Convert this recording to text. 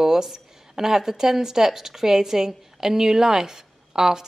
And I have the 10 steps to creating a new life after.